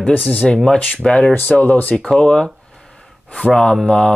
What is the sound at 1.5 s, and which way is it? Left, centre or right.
Speech, left.